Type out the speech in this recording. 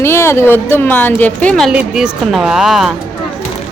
అది వద్దుమ్మా అని చెప్పి మళ్ళీ ఇది తీసుకున్నావా?